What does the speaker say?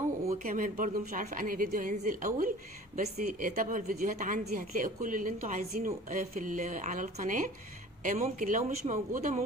وكمان برضو مش عارفه أنا فيديو هينزل أول، بس تابعوا الفيديوهات عندي هتلاقوا كل اللي انتوا عايزينه على القناة. ممكن لو مش موجودة.